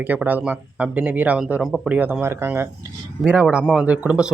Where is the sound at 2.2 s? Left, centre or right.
Right.